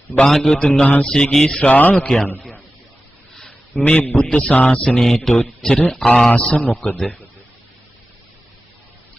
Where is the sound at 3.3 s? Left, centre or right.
Centre.